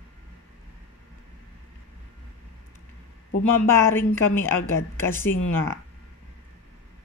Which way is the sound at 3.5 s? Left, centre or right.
Centre.